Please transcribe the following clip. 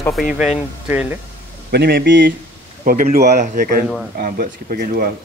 Apa-apa event trailer? Lepas ni maybe program luar lah saya akan buat sikit program luar.